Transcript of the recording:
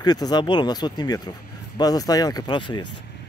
Крыта забором на сотни метров. База стоянка правсредств.